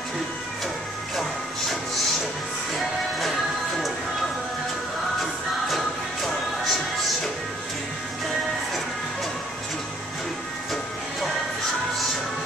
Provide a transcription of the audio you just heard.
3, 4, 5, 6, 7, 8, 9, 40. 1, 2, 3, 4, 5, 6, 7, 8, 9, 50. 1, 2, 3, 4, 5, 6, 7.